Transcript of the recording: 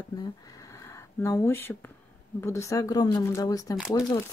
На ощупь. Буду с огромным удовольствием пользоваться.